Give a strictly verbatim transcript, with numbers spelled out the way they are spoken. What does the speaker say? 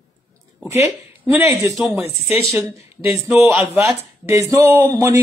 Okay? When there is no monetization, there is no advert, there is no money.